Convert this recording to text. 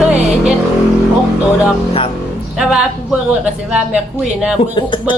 ยเฮ็ดหกตัวดอก ครับ แต่ว่าผู้เบิ่งแล้วก็สิว่าแม่คุยนะเบิ่งเบิ่ง